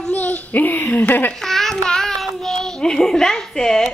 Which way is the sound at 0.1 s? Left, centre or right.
Left.